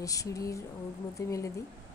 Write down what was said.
সিঁড়ির ওগুলোতে মেলে দিই।